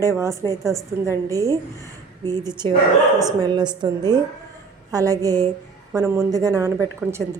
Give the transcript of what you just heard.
వాసన అయితే వస్తుందండి. వీధి చివరి వరకు స్మెల్ వస్తుంది. అలాగే మనం ముందుగా నానబెట్టుకుని చింత.